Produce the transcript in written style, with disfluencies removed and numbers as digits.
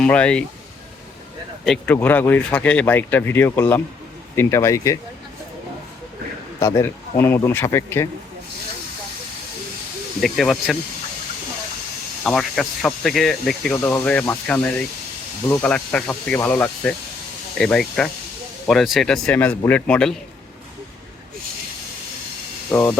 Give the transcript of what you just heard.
আমরা এই একটু ঘোরাঘুরির ফাঁকে এই বাইকটা ভিডিও করলাম, তিনটা বাইকে তাদের অনুমোদন সাপেক্ষে। দেখতে পাচ্ছেন, আমার কাছে সব থেকে ব্যক্তিগতভাবে মাঝখানের এই ব্লু কালারটা সব থেকে ভালো লাগছে এই বাইকটা। পরে হচ্ছে এটা same as bullet model. তো।